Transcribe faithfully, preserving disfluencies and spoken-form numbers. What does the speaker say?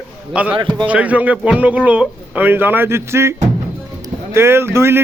আচ্ছা, সেই সঙ্গে পণ্যগুলো আমি জানাই দিচ্ছি। তেল দুই লিটার।